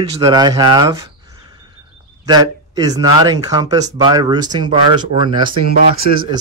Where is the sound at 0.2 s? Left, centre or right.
Centre.